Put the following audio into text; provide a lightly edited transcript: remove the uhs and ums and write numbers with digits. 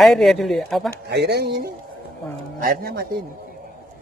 Air ya dulu ya, apa? Airnya yang ini. Airnya masih ini.